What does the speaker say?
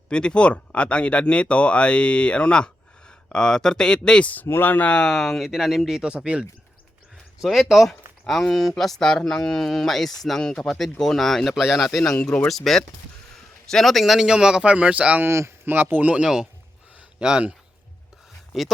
24. At ang edad nito ay ano na, 38 days mula nang itinanim dito sa field. So ito ang plaster ng mais ng kapatid ko na inaplyan natin ng growers bet. So ano, tingnan ninyo mga ka-farmers ang mga puno nyo. Yan. Ito.